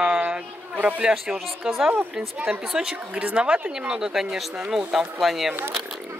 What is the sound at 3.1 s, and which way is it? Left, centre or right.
Speech, right.